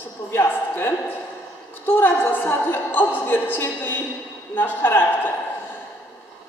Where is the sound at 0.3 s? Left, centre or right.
Left.